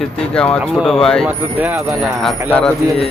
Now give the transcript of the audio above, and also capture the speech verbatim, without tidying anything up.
থেকে আমার ছোট ভাই হাত তাড়া দিয়ে।